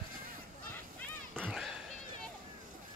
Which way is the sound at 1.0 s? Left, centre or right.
Centre.